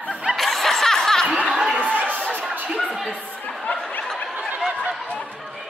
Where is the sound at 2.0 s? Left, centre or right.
Right.